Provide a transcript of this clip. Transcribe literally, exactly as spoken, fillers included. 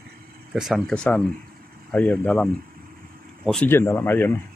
Kesan-kesan air dalam oksigen dalam air ni.